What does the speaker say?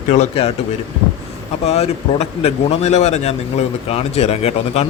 കളൊക്കെ ആയിട്ട് വരും. അപ്പോൾ ആ ഒരു പ്രൊഡക്റ്റിന്റെ ഗുണനിലവാരം ഞാൻ നിങ്ങളെ ഒന്ന് കാണിച്ചു തരാം കേട്ടോ. ഒന്ന്.